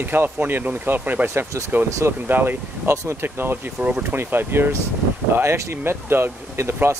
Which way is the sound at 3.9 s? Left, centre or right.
Right.